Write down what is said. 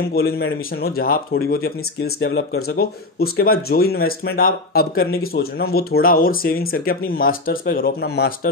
College में admission लो जहां आप थोड़ी बहुत ही अपनी स्किल्स डेवलप कर सको। उसके बाद जो इन्वेस्टमेंट आप अब करने की सोच रहे हो ना, वो थोड़ा और सेविंग्स करके अपनी मास्टर्स पे करो, अपना मास्टर्स।